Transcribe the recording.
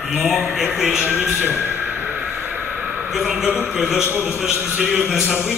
Но это еще не все. В этом году произошло достаточно серьезное событие.